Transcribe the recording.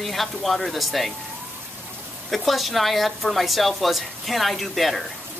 You have to water this thing. The question I had for myself was, can I do better?